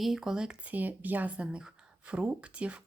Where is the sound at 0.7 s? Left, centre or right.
Right.